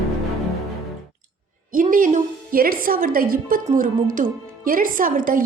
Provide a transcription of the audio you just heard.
ಇನ್ನೇನು 2023 ಮುಗ್ದು 2000.